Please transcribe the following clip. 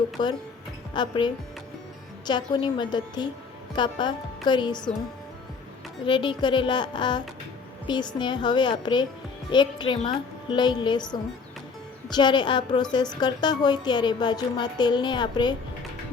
ઉપર આપણે ચાકુની મદદથી કાપા કરીશું. રેડી કરેલા આ પીસને હવે આપણે એક ટ્રેમાં લઈ લેશું. જ્યારે આ પ્રોસેસ કરતા હોય ત્યારે બાજુમાં તેલને આપણે.